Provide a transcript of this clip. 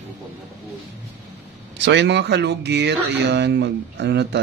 So ayun mga kalugit, ayan, ano na tayo.